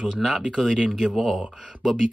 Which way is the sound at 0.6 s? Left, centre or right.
Right.